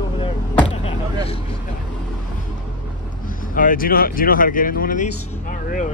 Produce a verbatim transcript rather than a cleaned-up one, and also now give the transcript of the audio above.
Over there. Okay. All right. Do you know? Do you know how to get into one of these? Not really.